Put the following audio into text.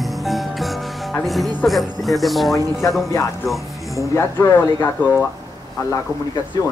Avete visto che abbiamo iniziato un viaggio legato alla comunicazione.